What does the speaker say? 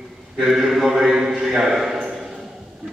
Pielgrzymkowej przyjaźni.